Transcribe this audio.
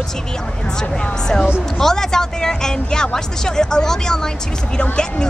TV on Instagram. So all that's out there, and yeah, watch the show. It'll all be online too, so if you don't get new